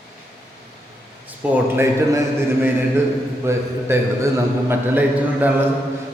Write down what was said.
Spot ലൈറ്റാണ് ഇതിന് മെയിനായിട്ട് ഇപ്പോൾ ഇട്ടേക്കുന്നത്. നമുക്ക് മറ്റേ ലൈറ്റിന് ഇടാനുള്ള.